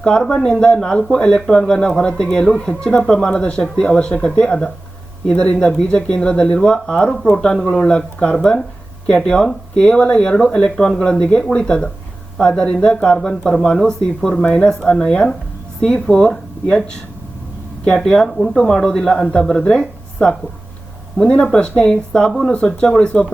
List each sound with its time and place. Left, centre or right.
0.0 s speech: centre
17.8 s speech: centre